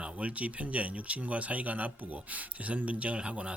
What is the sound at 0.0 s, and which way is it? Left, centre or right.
A man's voice, right.